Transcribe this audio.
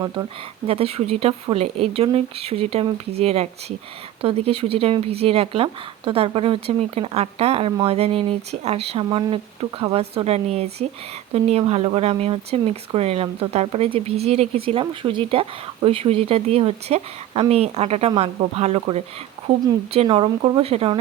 মতন, যাতে সুজিটা ফোলে। এই জন্যই সুজিটা আমি ভিজিয়ে রাখছি। তো ওদিকে সুজিটা আমি ভিজিয়ে রাখলাম। তো তারপরে হচ্ছে আমি এখানে আটা আর ময়দা নিয়ে নিয়েছি, আর সামান্য একটু খাবার সোডা নিয়েছি। তো নিয়ে ভালো করে আমি হচ্ছে মিক্স করে নিলাম। তো তারপরে যে ভিজিয়ে রেখেছিলাম সুজিটা, ওই সুজিটা দিয়ে হচ্ছে আমি আটাটা মাখবো ভালো করে। খুব যে নরম করবো সেটাও না।